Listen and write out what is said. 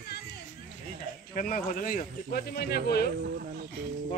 खेल्न खोजेको यो। कति महिनाको हो यो?